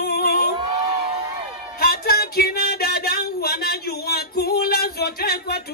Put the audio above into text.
Hata kina dada wanajua kula zote kwetu.